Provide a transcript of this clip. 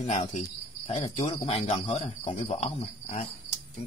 Nào thì thấy là chuối nó cũng ăn gần hết rồi, còn cái vỏ không à. Đấy. Chúng